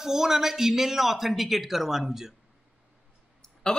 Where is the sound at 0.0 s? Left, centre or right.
Centre.